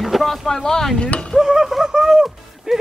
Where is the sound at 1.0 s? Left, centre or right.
Left.